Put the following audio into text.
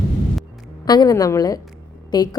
അങ്ങനെ നമ്മൾ ടേക്ക്